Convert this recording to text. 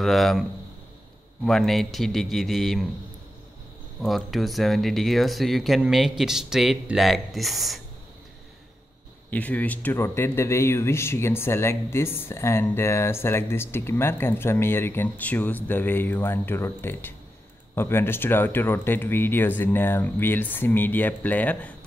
180 degree or 270 degree. Also you can make it straight like this. If you wish to rotate the way you wish, you can select this and select this tick mark, and from here you can choose the way you want to rotate. Hope you understood how to rotate videos in VLC Media Player.